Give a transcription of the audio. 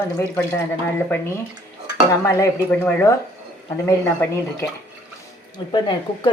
அந்த மாரி பண்ணுறேன். அந்த நாளில் பண்ணி எங்கள் அம்மா எல்லாம் எப்படி பண்ணுவாளோ அந்த மாரி நான் பண்ணின்னு இருக்கேன். இப்போ நான் குக்கர்.